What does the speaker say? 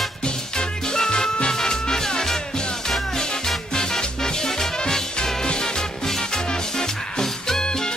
Ricura, nena, ay.